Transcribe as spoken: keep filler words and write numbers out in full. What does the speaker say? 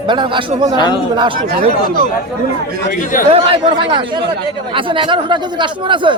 বেটা কাস্টমার আপনি দিবেন আটশো। এ ভাই, বড় ফাঙ্গাস আছেন, এগারোশো টাকা কেজি কাস্টমার আছে।